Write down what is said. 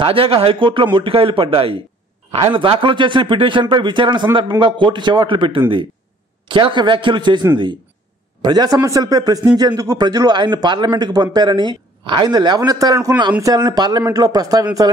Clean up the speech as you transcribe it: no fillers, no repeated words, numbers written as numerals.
తాజాగా హైకోర్టులో మొట్టికాయలు పడ్డాయి. ఆయన దాఖలు చేసిన పిటిషన్పై విచారణ సందర్భంగా కోర్టు చివాట్లు పెట్టింది, కీలక వ్యాఖ్యలు చేసింది. ప్రజా సమస్యలపై ప్రశ్నించేందుకు ప్రజలు ఆయన్ని పార్లమెంటుకు పంపారని, ఆయన లేవనెత్తాలనుకున్న అంశాలని పార్లమెంటులో ప్రస్తావించాలని.